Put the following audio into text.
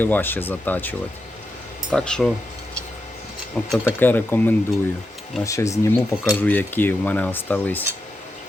Важче затачувати. Так що от таке рекомендую. Я ще зніму, покажу, які у мене остались.